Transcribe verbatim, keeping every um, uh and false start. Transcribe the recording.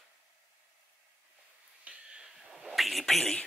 Peely peely.